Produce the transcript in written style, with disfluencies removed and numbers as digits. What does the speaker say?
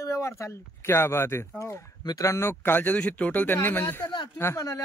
व्यवहार चालले. क्या बात आहे. हो. मित्रांनो, कालच्या दिवशी टोटल त्यांनी म्हणजे आता ना तुम्ही म्हणाले.